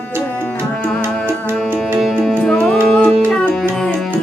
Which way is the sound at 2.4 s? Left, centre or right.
Centre.